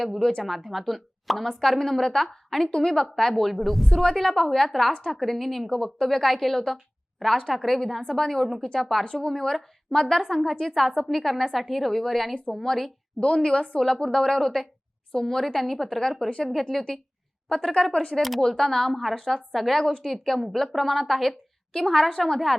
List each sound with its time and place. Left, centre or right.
0.2 s a woman's voice: centre
4.9 s a woman's voice: centre
5.2 s speech: centre
5.6 s a woman's voice: centre
10.6 s a woman's voice: centre
13.1 s a woman's voice: centre
17.9 s a woman's voice: left
18.2 s speech: centre
18.4 s a woman's voice: centre
19.8 s a woman's voice: centre